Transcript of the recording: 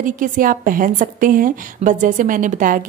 तरीके से आप पहन सकते हैं। बस जैसे मैंने बताया कि।